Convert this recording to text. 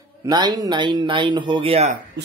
999 हो गया।